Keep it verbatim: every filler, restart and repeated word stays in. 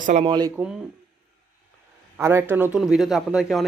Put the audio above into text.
আসসালামু আলাইকুম। আরও একটা নতুন ভিডিওতে আপনাদেরকে অনেক।